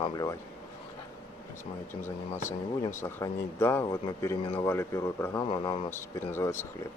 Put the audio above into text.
Сейчас мы этим заниматься не будем. Сохранить, да. Вот мы переименовали первую программу, она у нас теперь называется хлеб.